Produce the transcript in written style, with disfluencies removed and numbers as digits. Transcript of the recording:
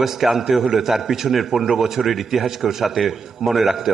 আগস্টকে আনতে হলে তার পিছনের 15 বছরের ইতিহাসকেও সাথে মনে রাখতে।